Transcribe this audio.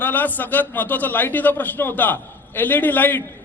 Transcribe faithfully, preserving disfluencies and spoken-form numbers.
सगळ्यात महत्वाचा लाईटीचा प्रश्न होता, एलईडी लाईट.